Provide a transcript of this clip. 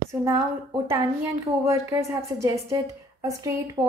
So now Otani and co-workers have suggested a straight